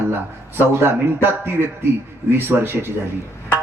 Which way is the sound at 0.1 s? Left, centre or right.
Right.